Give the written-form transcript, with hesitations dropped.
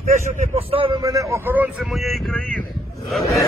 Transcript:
Те, що ти поставив мене охоронцем моєї країни.